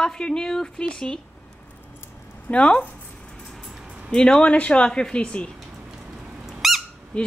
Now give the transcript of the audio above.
Off your new fleecy? No? You don't want to show off your fleecy. You